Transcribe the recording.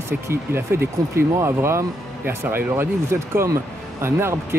C'est qu'il a fait des compliments à Abraham et à Sarah. Il leur a dit, vous êtes comme un arbre qui